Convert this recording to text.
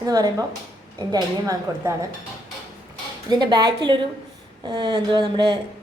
എന്ന് പറയുമ്പോൾ എന്റെ അനിയൻ വാങ്ങിക്കൊടുത്താണ്. ഇതിന്റെ ബാക്കിലൊരു എന്തുവാ നമ്മുടെ.